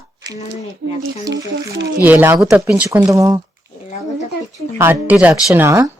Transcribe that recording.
ఎలాగు తప్పించుకుందుము? అట్టి రక్షణ.